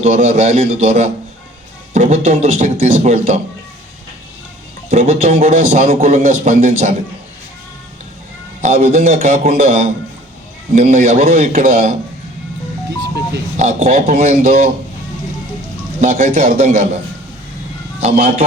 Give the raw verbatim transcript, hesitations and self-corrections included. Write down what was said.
ద్వారా, ర్యాలీల ద్వారా ప్రభుత్వం దృష్టికి తీసుకువెళ్తాం. ప్రభుత్వం కూడా సానుకూలంగా స్పందించాలి. ఆ విధంగా కాకుండా నిన్న ఎవరో ఇక్కడ ఆ కోపమేందో నాకైతే అర్థం కాలే. ఆ మాట్లా.